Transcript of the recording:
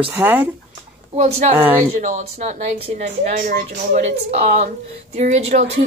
Head. Well, it's not original. It's not 1999 original, but it's the original.